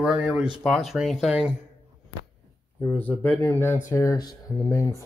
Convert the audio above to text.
There weren't any really spots or anything. There was a bedroom downstairs on the main